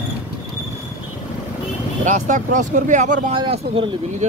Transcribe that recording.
রাস্তা ক্রস করবি, আবার বাঁ রাস্তা ধরে নিবি নিজের।